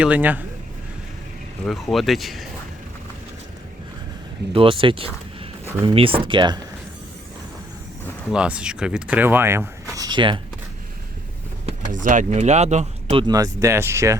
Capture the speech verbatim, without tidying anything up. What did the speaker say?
Відділення виходить досить вмістке. Будь ласочка, відкриваємо ще задню ляду. Тут у нас йде ще.